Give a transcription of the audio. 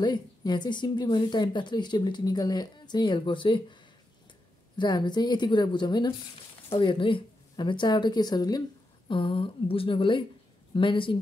यहाँ चाहिँ सिम्पली मैले टाइम पाथ र स्टेबिलिटी निकाल्ने चाहिँ हेल्प गर्छु है। र हामीले चाहिँ यति कुरा बुझौँ होइन। अब हेर्नु है, हामीले चारवटा केसहरू लियौँ बुझ्नको लागि। माइनस।